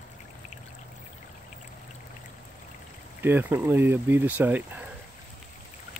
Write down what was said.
Definitely a Betacyte.